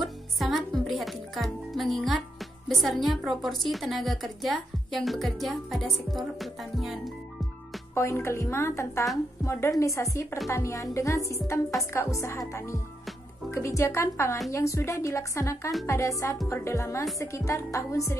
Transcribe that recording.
Sangat memprihatinkan, mengingat besarnya proporsi tenaga kerja yang bekerja pada sektor pertanian. Poin kelima tentang modernisasi pertanian dengan sistem pasca usaha tani. Kebijakan pangan yang sudah dilaksanakan pada saat Orde Lama sekitar tahun